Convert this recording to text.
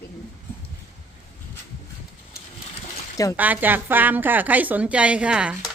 เจ้าปลาจากฟาร์มค่ะ ใครสนใจค่ะ